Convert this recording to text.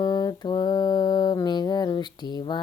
त्वमेघवृष्टी.